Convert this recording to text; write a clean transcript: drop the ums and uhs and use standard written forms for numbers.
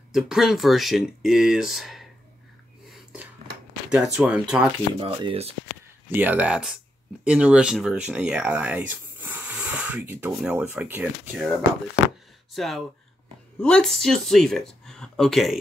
The print version is, that's what I'm talking about is, yeah, that's in the Russian version. Yeah, I freaking don't know if I can care about this. So, let's just leave it. Okay.